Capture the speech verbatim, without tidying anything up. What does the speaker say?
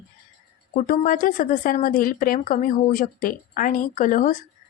कुटुंबातील सदस्यांमधील प्रेम कमी होऊ शकते आणि कलह.